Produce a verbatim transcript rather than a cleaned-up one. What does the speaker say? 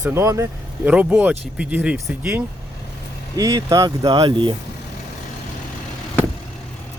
Ксенони, робочий підігрів сидінь і так далі.